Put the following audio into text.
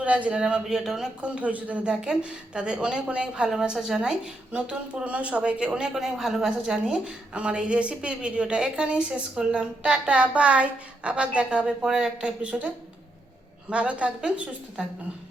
যারা আমার ভিডিওটা অনেকক্ষণ ধৈর্য ধরে দেখেন তাদের অনেক অনেক ভালোবাসা জানাই। নতুন পুরনো সবাইকে অনেক অনেক ভালোবাসা জানিয়ে আমার এই রেসিপির ভিডিওটা এখানেই শেষ করলাম। Tata, by. আবার দেখা হবে পরের একটা এপিসোডে। ভালো থাকবেন, সুস্থ থাকবেন।